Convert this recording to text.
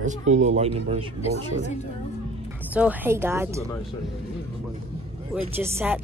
That's a cool little lightning bolt shirt. So hey guys, This is a nice shirt right here. We're just at